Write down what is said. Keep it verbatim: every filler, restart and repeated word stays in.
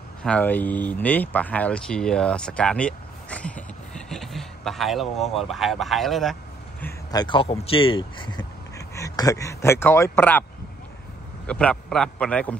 ហើយនេះប្រហែលជាសកានេះប្រហែលបងប្អូនប្រហែលប្រហែលទេណាត្រូវខុសកុំជេរត្រូវខុសឲ្យប្រាប់ប្រាប់ប្រាប់ប៉ុន្តែកុំ។